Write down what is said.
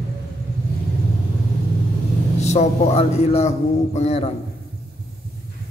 Sopo al ilahu pangeran.